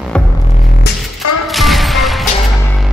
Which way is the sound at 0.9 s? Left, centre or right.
Left.